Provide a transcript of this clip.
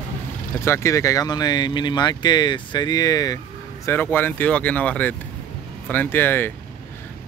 Estoy aquí descargando en el Minimarket serie 042 aquí en Navarrete, frente a